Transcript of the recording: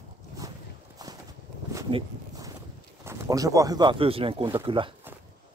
Niin on se vaan hyvä fyysinen kunto kyllä.